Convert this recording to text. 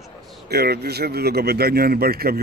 Ερωτήσατε τον καπετάνιο αν υπάρχει κάποιο.